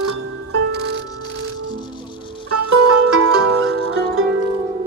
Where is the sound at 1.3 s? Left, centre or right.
Right.